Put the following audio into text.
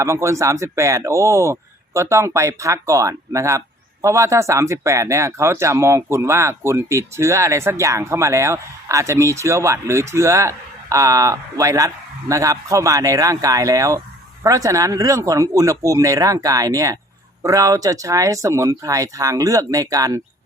บางคน 38 โอ้ ก็ต้องไปพักก่อนนะครับ เพราะว่าถ้า 38 เนี่ยเขาจะมองคุณว่าคุณติดเชื้ออะไรสักอย่างเข้ามาแล้ว อาจจะมีเชื้อหวัดหรือเชื้อ ไวรัสนะครับ เข้ามาในร่างกายแล้ว เพราะฉะนั้นเรื่องของอุณหภูมิในร่างกายเนี่ยเราจะใช้สมุนไพรทางเลือกในการ